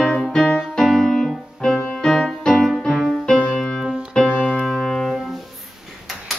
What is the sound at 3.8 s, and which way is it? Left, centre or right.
Keyboard, centre.